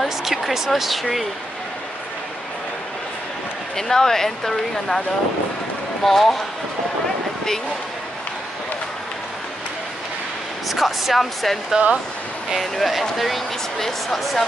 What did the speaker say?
This cute Christmas tree. And now we're entering another mall, I think. It's called Siam Center, and we're entering this place called Siam.